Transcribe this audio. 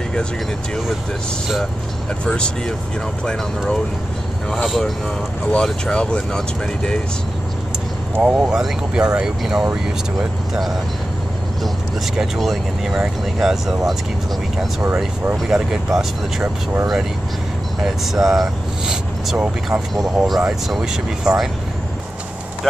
You guys are going to deal with this adversity of playing on the road and having a lot of travel and not too many days? Well, I think we'll be all right. You know, we're used to it. The scheduling in the American League has lots of games on the weekend, so we're ready for it. We got a good bus for the trip, so we're ready. So we'll be comfortable the whole ride, so we should be fine.